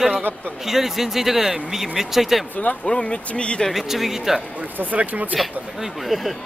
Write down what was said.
左全然痛くない。右めっちゃ痛いもん。そうな、俺もめっちゃ右痛い。めっちゃ右痛い。俺ひたすら気持ちよかったんだよ。何これ。